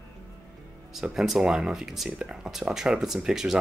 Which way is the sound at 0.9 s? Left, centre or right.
Centre.